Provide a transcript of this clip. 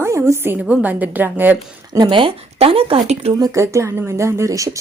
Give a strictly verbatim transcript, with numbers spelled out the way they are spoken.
மாயாவும் சீனுவும் வந்துடுறாங்க. நம்ம தன கார்த்திக் ரூமை கேட்கலான்னு வந்து அந்த ரிசப்ஷன்.